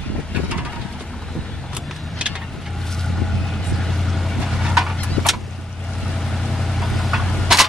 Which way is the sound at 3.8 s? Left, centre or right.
Centre.